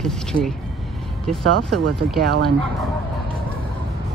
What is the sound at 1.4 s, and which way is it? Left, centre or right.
Speech, right.